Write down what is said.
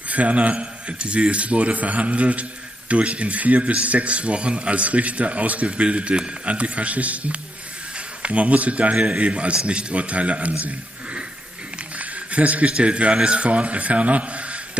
Ferner, es wurde verhandelt durch in 4 bis 6 Wochen als Richter ausgebildete Antifaschisten und man musste daher eben als Nichturteile ansehen. Festgestellt werden ist ferner,